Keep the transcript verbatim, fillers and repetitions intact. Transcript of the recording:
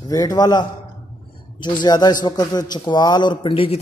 Wait वाला, जो ज़्यादा इस वक्त चकवाल और पिंडी की।